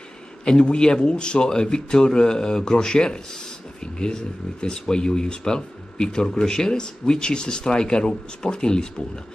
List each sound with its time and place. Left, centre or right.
0.5 s speech: left